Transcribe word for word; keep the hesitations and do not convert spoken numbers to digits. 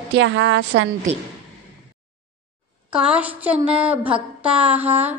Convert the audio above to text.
सन्ति। काश्चन भक्ताः।